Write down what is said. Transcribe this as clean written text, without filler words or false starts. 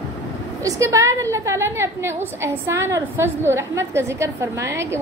इसके बाद अल्लाह ताला ने अपने उस एहसान और फज़ल और रहमत का ज़िक्र फरमाया कि।